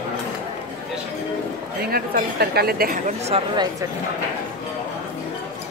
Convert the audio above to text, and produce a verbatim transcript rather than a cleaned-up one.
रिङ्गटा चल्ने तरिकाले देखाएको नि सर एकचोटि।